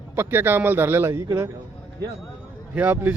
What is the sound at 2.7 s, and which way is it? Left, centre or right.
Speech, right.